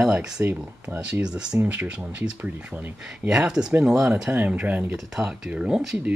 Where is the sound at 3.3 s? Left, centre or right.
Centre.